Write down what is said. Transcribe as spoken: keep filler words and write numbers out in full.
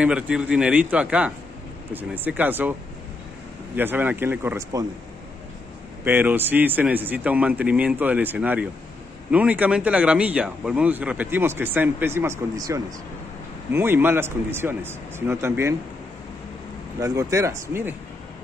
Invertir dinerito acá, pues en este caso ya saben a quién le corresponde. Pero sí se necesita un mantenimiento del escenario. No únicamente la gramilla, volvemos y repetimos que está en pésimas condiciones, muy malas condiciones, sino también las goteras, mire.